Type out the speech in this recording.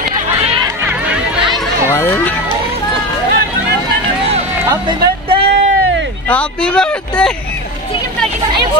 Well, Happy birthday! Happy birthday! Sige, talaga.